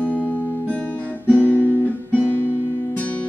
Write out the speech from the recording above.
(no speech)